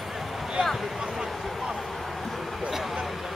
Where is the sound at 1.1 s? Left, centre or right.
Centre.